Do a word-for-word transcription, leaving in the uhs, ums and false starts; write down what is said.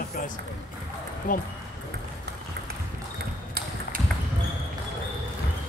Guys, come on.